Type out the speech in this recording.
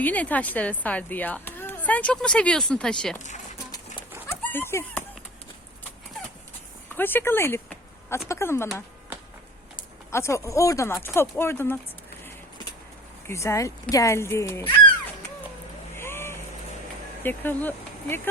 Yine taşlara sardı ya. Sen çok mu seviyorsun taşı? Peki. Hoşçakal Elif. At bakalım bana. At oradan at. Hop oradan at. Güzel geldi. Yakala, yakala.